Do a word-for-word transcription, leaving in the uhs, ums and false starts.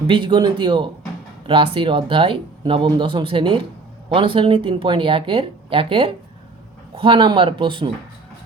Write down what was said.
বীজগণিতীয় রাশির অধ্যায়, নবম দশম শ্রেণীর অনুশীলনী তিন পয়েন্ট একের একের খ নাম্বার প্রশ্ন।